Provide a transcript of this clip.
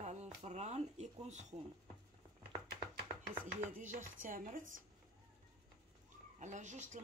على الفران يكون سخون، حيت هي déjà اختمرت على جوج.